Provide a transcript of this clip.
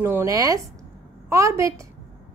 Known as orbit.